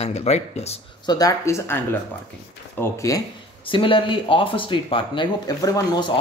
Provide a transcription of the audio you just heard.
Angle, right? Yes. So that is angular parking. Okay. Similarly, off street parking. I hope everyone knows.